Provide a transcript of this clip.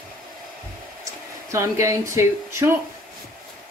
So I'm going to chop.